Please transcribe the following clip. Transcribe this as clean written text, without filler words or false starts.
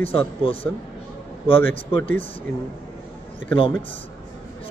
Are person who have expertise in economics.